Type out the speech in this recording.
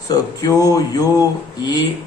So Q U E.